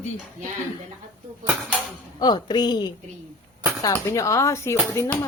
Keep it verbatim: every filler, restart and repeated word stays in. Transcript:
Yan, naka two points na siya. Oh, three. Three. Sabi niya, ah, C O D naman.